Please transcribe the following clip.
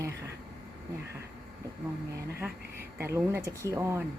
ค่ะ เนี่ยค่ะ เด็กงอแงนะคะ แต่ลุงเนี่ยจะขี้อ้อน